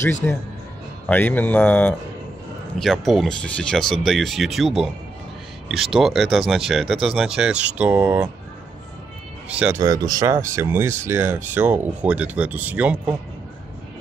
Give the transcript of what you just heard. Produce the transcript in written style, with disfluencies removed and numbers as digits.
Жизни, а именно я полностью сейчас отдаюсь YouTube. И что это означает? Это означает, что вся твоя душа, все мысли, все уходит в эту съемку.